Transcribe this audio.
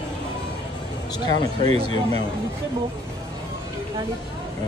It's kind of crazy amount.